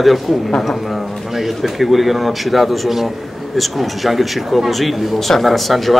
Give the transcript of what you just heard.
Alcuni, non è che perché quelli che non ho citato sono esclusi, c'è anche il Circolo Posillipo, posso andare a San Giovanni.